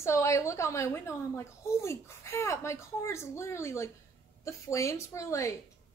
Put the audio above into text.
So I look out my window and I'm like, holy crap, my car's literally like, the flames were like